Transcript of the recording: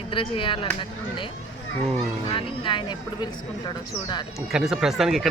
నిద్ర చేయాలన్నట్టుండే. కానీ ఇంకా ఆయన ఎప్పుడు పిలుచుకుంటాడో చూడాలి. కనీసం ప్రస్తుతానికి ఇక్కడ.